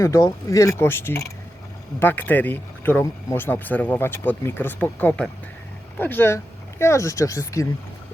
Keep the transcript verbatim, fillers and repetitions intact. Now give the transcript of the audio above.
Do wielkości bakterii, którą można obserwować pod mikroskopem. Także ja życzę wszystkim.